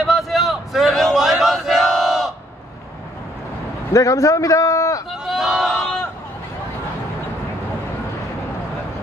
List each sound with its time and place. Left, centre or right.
0.0 s a sound: centre
3.9 s a man's voice: left
5.2 s crowd: centre